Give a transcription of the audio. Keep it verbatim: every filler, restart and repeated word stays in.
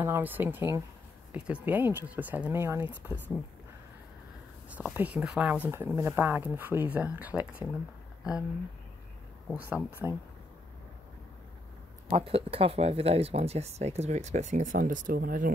And I was thinking, because the angels were telling me I need to put some, start picking the flowers and putting them in a bag in the freezer, collecting them, um, or something. I put the cover over those ones yesterday because we were expecting a thunderstorm and I didn't